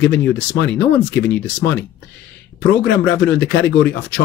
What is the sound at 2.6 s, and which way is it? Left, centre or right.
Speech, left.